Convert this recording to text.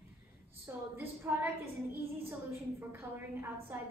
So this product is an easy solution for coloring outside.